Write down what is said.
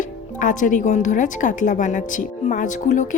আচারি গন্ধরাজ কাতলা বানাচ্ছি। মাছগুলোকে